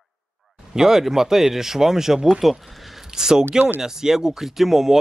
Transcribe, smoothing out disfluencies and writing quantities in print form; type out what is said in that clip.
Jo, ir matai, ir iš vamzdžio būtų saugiau, nes jeigu kritimo